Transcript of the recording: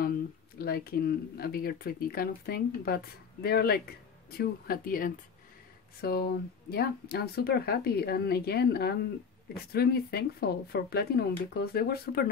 Like in a bigger 3D kind of thing, but they are like two at the end. So yeah, I'm super happy, and again, I'm extremely thankful for Platignum because they were super